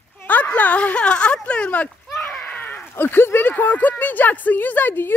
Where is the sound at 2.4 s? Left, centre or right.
Left.